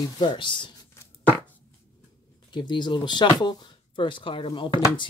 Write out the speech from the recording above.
Reverse. Give these a little shuffle. First card I'm opening to